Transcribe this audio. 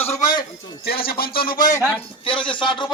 रुपये, 1355 रुपये, 1360 रुपये.